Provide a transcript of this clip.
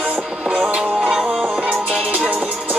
No, many, many.